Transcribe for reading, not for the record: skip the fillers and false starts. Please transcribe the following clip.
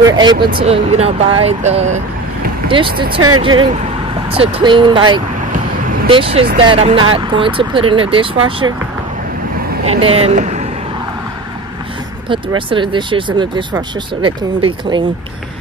We're able to, you know, buy the dish detergent to clean like dishes that I'm not going to put in the dishwasher, and then put the rest of the dishes in the dishwasher so they can be clean.